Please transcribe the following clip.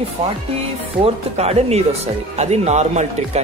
44th card నీది వస్తుంది. అది నార్మల్ ట్రిక్.